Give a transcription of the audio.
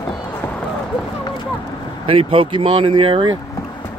Any Pokemon in the area?